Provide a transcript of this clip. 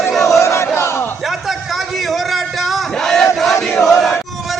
ಯಾತಕ್ಕಾಗಿ ಹೋರಾಟ?